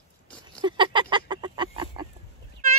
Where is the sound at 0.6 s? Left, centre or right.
Centre.